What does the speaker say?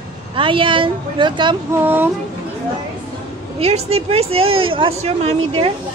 Ayan, welcome home. Your slippers, you ask your mommy there.